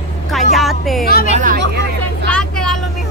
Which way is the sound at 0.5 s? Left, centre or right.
Centre.